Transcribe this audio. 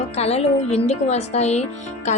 కలలు ఎందుకు వస్తాయి?